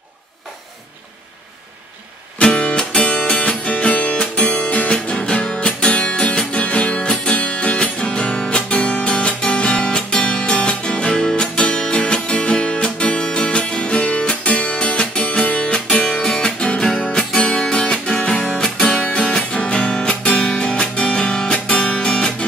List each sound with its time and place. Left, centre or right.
2.4 s music: left
18.9 s music: left